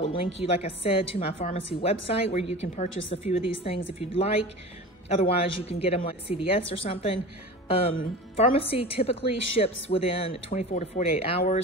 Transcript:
Will link you, like I said, to my Farmasi website where you can purchase a few of these things if you'd like. Otherwise, you can get them like CVS or something. Farmasi typically ships within 24 to 48 hours.